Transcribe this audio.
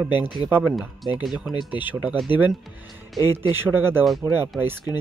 Bank থেকে পাবেন না। ব্যাংকে যখন এই 2300 টাকা দিবেন, এই 2300 টাকা দেওয়ার পরে আপনার স্ক্রিনে